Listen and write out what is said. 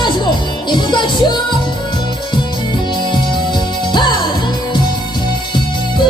하시고 행복하십시오. 하나.